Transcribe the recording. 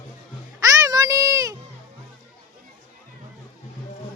আয় মনি।